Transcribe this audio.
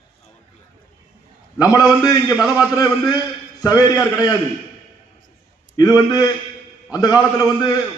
நம்மளை வந்து இங்க மதம் மாத்திரை வந்து சவேரியார் கிடையாது. இது வந்து அந்த காலத்துல வந்து